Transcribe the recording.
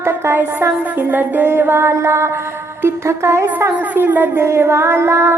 काय सांगशील देवाला, तिथं काय सांगशील देवाला.